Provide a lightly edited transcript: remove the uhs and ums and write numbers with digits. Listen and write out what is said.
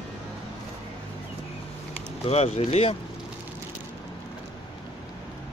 Два желе.